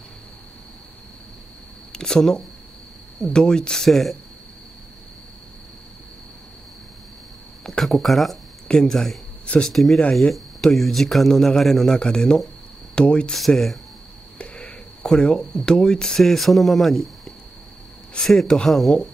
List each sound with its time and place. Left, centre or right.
1.9 s speech: centre
7.6 s speech: centre
13.5 s speech: centre
14.4 s speech: centre